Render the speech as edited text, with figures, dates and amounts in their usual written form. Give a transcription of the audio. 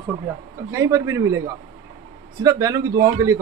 रुपया कहीं पर भी नहीं मिलेगा, सिर्फ बहनों की दुआओं के लिए।